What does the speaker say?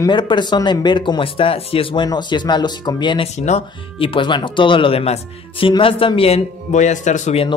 Primer persona en ver cómo está, si es bueno, si es malo, si conviene, si no, y pues bueno, todo lo demás. Sin más, también voy a estar subiendo.